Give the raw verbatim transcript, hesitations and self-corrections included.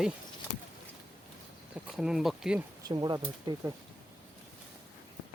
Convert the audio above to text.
तर खणून बघतील चिंबोडा भेटते काय.